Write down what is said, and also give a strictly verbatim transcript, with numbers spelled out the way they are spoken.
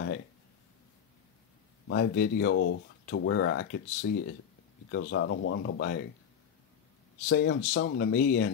My video to where I could see it, because I don't want nobody saying something to me and